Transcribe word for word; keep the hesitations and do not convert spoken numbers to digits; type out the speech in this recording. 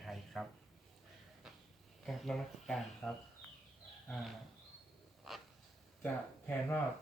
ไทยครับ กราบนมัสการครับ อ่า จะแทนว่า